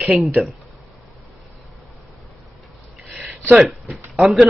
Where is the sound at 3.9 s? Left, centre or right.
Right.